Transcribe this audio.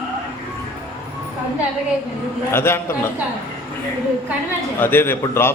కన్ను ఎర్రగా అయిపోయింది. అదే అంటున్నా. ఇది కనుమేస. అదే రేపు డ్రాప్.